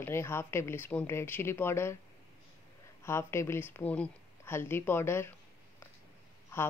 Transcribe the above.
रहे हैं half tablespoon red chilli powder, half tablespoon हल्दी पाउडर, हाफ।